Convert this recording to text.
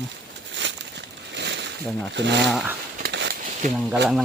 Yan natin na tinanggalan ng.